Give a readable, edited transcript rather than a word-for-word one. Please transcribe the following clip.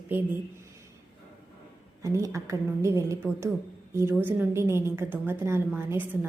చెప్పేది అని అక్కడి నుండి వెళ్ళిపోతూ, ఈ రోజు నుండి నేను ఇంకా దొంగతనాలు మానేస్తున్నాను.